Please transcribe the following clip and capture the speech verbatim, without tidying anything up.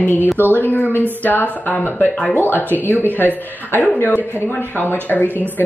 Maybe the living room and stuff. Um, but I will update you because I don't know, depending on how much everything's gonna